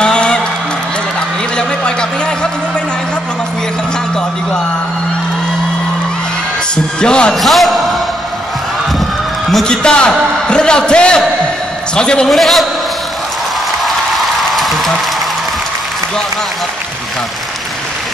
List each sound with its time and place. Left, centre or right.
0.0 s music: left
1.6 s a sound: left
7.0 s a man's voice: left
7.3 s speech: centre
9.7 s a man's voice: left
12.3 s a man's voice: centre
13.8 s music: centre